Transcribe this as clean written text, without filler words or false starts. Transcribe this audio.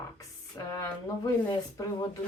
Так, новини з приводу.